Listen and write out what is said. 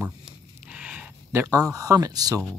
There are hermit souls.